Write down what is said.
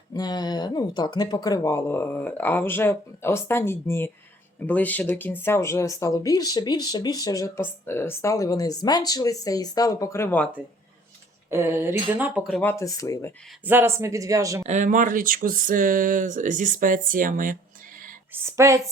Ну так, не покривало. А вже останні дні ближче до кінця вже стало більше, більше, більше, вже стали вони зменшилися і стали покривати. Рідина покривати сливи. Зараз ми відв'яжемо марлічку зі спеціями. Спеції.